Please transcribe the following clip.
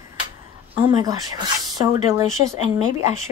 Oh my gosh, it was so delicious, and maybe I should